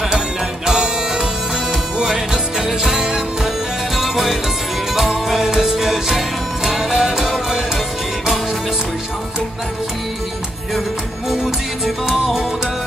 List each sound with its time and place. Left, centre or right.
0.7 s music: right
3.9 s music: centre
7.2 s music: centre
7.4 s music: centre
11.8 s music: centre